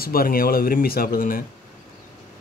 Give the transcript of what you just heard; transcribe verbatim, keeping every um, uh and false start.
பாருங்கள் எவ்வளோ விரும்பி சாப்பிடுதுன்னு.